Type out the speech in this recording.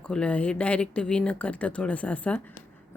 दाखवलं आहे. Direct we न करता थोडासा असा.